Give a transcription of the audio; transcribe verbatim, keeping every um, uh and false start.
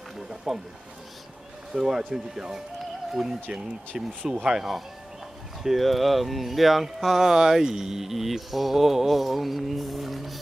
无共放袂记。所以我来唱这条《温情深似海》吼，清凉海风。